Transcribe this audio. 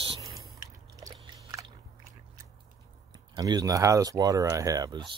I'm using the hottest water I have. It's